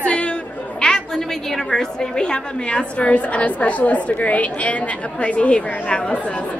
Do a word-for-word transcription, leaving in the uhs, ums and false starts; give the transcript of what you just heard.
So at Lindenwood University, we have a master's and a specialist degree in applied behavior analysis.